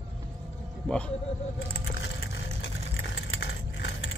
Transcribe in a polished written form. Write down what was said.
বাহ।